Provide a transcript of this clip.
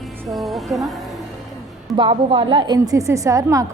So ఓకేనా? బాబు వాళ్ళ NCC sir మాకు.